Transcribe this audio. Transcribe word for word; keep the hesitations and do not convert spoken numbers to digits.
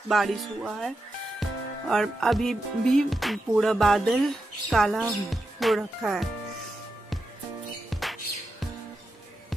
बारिश हुआ है और अभी भी पूरा बादल काला हो रखा है।